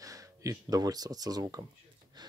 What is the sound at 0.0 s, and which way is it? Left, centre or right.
Speech, right.